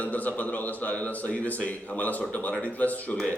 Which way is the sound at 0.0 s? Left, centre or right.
Left.